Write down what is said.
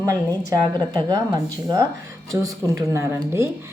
మిమ్మల్ని జాగ్రత్తగా మంచిగా చూసుకుంటున్నారండి.